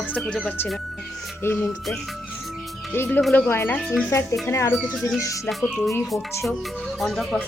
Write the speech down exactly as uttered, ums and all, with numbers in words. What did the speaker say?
বক্সটা খুঁজে পাচ্ছি না এই মুহূর্তে। এইগুলো হলো গয়না। ইনফ্যাক্ট এখানে আরও কিছু জিনিস দেখো তৈরি হচ্ছেও, অন the.